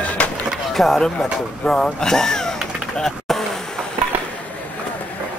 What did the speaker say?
Caught him at the wrong time.